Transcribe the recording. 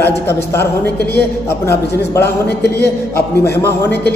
राज्य का विस्तार होने के लिए, अपना बिजनेस बड़ा होने के लिए, अपनी महिमा होने के लिए।